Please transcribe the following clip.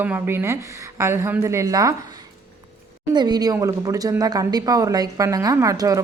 அப்படின்னு. அல்ஹம்துலில்லாஹ். இந்த வீடியோ உங்களுக்கு பிடிச்சிருந்தா கண்டிப்பாக ஒரு லைக் பண்ணுங்கள். மற்றவர்.